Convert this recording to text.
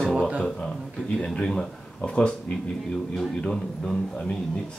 And water, to eat and drink lah. Of course, you don't, I mean, you need.